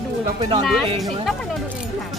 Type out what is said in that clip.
ดู ต้องไปนอนดูเองใช่ไหม ต้องไปนอนดูเองค่ะ